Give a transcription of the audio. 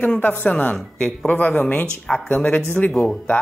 Que não está funcionando? Porque provavelmente a câmera desligou, tá?